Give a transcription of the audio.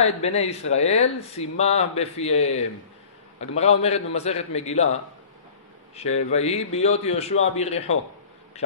את בני ישראל, שימה בפיהם. הגמרא אומרת במסכת מגילה, שויהי בהיות יהושע ביריחו.